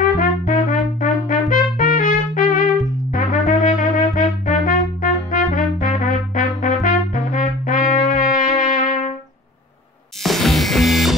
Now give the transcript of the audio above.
(no speech)